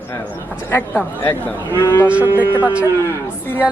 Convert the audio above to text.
হ্যাঁ ভাই। আচ্ছা, একদম। একদম। দর্শক দেখতে পাচ্ছেন সিরিয়াল।